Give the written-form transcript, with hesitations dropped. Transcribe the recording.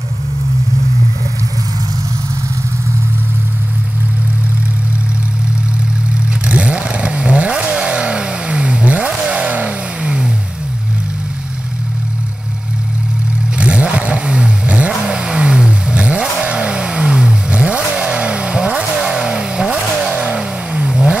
(no speech)